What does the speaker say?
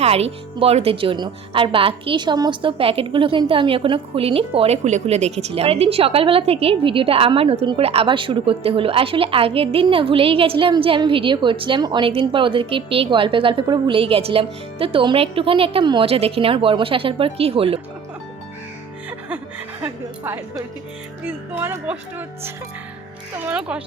শাড়ি বড়দের জন্য। আর বাকি সমস্ত প্যাকেটগুলো কিন্তু আমি এখনও খুলিনি, পরে খুলে খুলে দেখেছিলাম। পরের দিন সকালবেলা থেকে ভিডিওটা আমার নতুন করে আবার শুরু করতে হলো। আসলে আগের দিন না ভুলেই গেছিলাম যে আমি ভিডিও করছিলাম, অনেকদিন পর ওদেরকে পেয়ে গল্পে গল্পে পুরো ভুলেই গেছিলাম। তো তোমরা একটুখানি একটা মজা দেখে নাও আমার বড়মশাই আসার পর কী হলো। পায়ে ধরি, প্লিজ, তোমারও কষ্ট হচ্ছে, তোমারও কষ্ট।